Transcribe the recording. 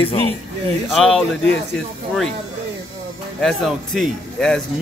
If he eat all of this, it's free. That's on T. That's